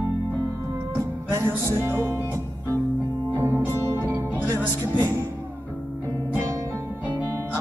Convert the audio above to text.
But you said no, and it was could be.